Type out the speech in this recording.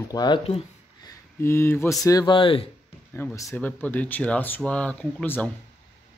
No quarto e você vai poder tirar a sua conclusão.